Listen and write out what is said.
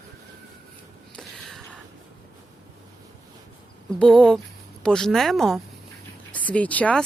Бо пожнемо в свій час.